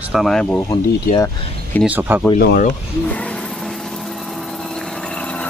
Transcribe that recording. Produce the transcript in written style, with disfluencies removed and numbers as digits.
অৱস্থা নাই বৰষুণ দি, এতিয়া এইখিনি চফা কৰি লওঁ আৰু।